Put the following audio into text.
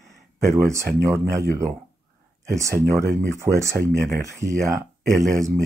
Pero el Señor me ayudó. El Señor es mi fuerza y mi energía, Él es mi